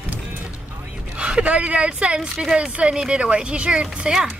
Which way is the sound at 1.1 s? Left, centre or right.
Centre.